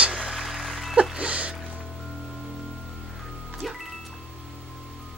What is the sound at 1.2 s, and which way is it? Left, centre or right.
Music, right.